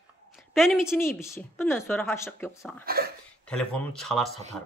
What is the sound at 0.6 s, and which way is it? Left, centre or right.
A woman's voice, centre.